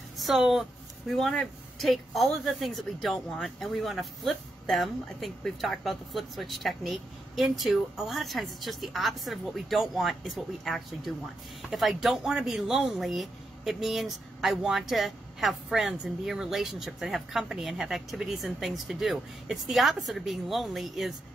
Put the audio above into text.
So we want to take all of the things that we don't want and we want to flip them. I think we've talked about the flip switch technique into, a lot of times it's just the opposite of what we don't want is what we actually do want. If I don't want to be lonely, it means I want to have friends and be in relationships and have company and have activities and things to do. It's the opposite of being lonely is